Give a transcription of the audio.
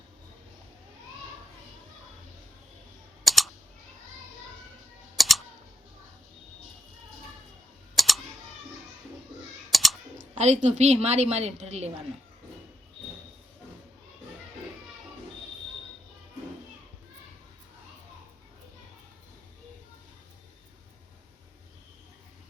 આ રીતનું ભી મારી મારીને ભરી લેવાનું.